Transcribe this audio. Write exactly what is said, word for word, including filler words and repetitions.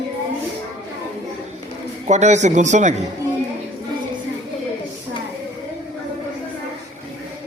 কয়টা হয়েছে গুনছো নাকি?